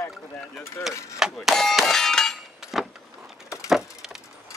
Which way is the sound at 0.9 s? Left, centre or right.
Left.